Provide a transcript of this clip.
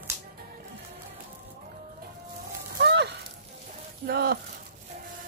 No.